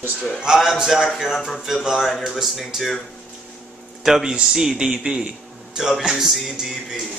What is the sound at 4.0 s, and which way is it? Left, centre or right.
A man's voice, centre.